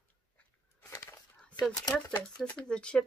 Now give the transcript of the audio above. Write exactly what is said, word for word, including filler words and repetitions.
It says, trust us, this is a chip.